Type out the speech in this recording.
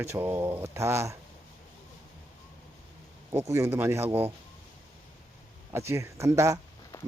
좋다. 꽃 구경도 많이 하고. 아지 간다.